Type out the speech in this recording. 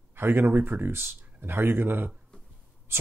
How are you going to reproduce? And how are you going to